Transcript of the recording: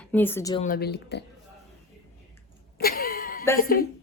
Nisucuğumla birlikte. That's me.